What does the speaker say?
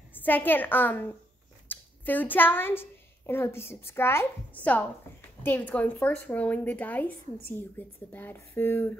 Second food challenge, and hope you subscribe. So David's going first, rolling the dice and see who gets the bad food.